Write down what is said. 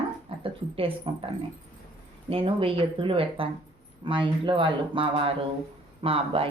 అట్లా చుట్టేసుకుంటాను. నేను 1000 ఒత్తులు పెడతాను. మా ఇంట్లో వాళ్ళు, మా వారు, మా అబ్బాయి.